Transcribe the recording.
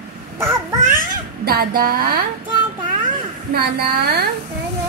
बाबा, दादा, दादा, नाना।